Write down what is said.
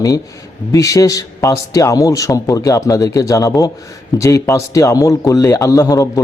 আমি বিশেষ পাঁচটি আমল সম্পর্কে আপনাদেরকে জানাবো, যেই পাঁচটি আমল করলে আল্লাহ রব্বুল